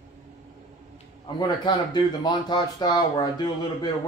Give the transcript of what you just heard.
I'm going to kind of do the montage style where I do a little bit of